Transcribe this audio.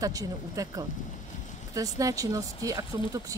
Činu utekl. K trestné činnosti a k tomuto